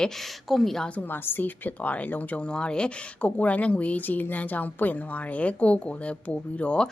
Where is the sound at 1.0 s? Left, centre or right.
Left.